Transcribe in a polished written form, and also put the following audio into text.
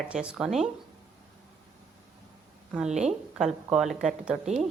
Add చేసుకొని మళ్ళీ కలుపుకోవాలి గట్టితోటి.